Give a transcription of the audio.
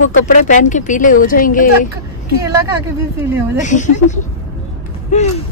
वो कपड़े पहन के पीले हो जाएंगे। केला खा के भी पीले हो जाएंगे।